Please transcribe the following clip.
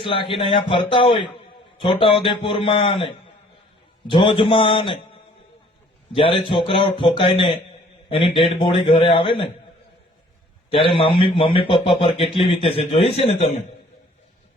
લાખીને અહીંયા ફરતા હોય છોટાઉદેપુરમાં ને જોજમાં ને, જ્યારે છોકરાઓ ઠોકાઈને એની ડેડ બોડી ઘરે આવે ને, ત્યારે મમ્મી પપ્પા પર કેટલી વીતે છે, જોઈ છે ને તમે?